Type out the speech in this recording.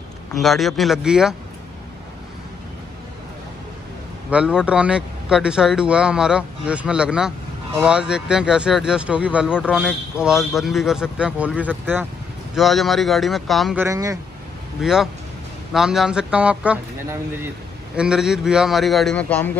गाड़ी अपनी लग गई है। वेल्वोट्रॉनिक का डिसाइड हुआ हमारा जो इसमें लगना। आवाज़ देखते हैं कैसे एडजस्ट होगी। वेल्वोट्रॉनिक आवाज़ बंद भी कर सकते हैं, खोल भी सकते हैं। जो आज हमारी गाड़ी में काम करेंगे भैया, नाम जान सकता हूँ आपका? मेरा नाम इंद्रजीत। इंद्रजीत भैया हमारी गाड़ी में काम